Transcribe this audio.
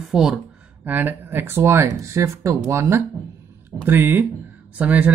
4 and xy shift 1 3 summation.